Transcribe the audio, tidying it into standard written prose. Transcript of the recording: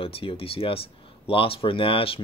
TODCS. Loss for Nash.